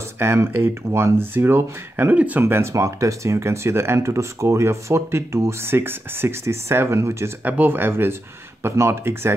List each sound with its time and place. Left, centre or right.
0.2 s speech: right
2.4 s speech: right
7.4 s speech: right